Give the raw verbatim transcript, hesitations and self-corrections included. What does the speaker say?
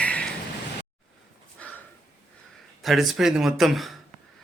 తడిసిపోయింది మొత్తం.